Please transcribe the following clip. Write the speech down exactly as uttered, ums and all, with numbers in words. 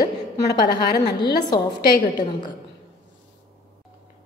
നമ്മുടെ പലഹാരം നല്ല സോഫ്റ്റായി കിട്ടും നമുക്ക്.